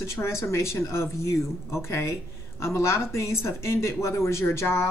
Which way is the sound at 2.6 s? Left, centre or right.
Left.